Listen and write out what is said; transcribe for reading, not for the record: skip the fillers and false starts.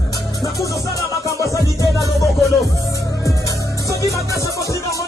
Nakuzosala makambo asali te na loboko no. Soki makasi.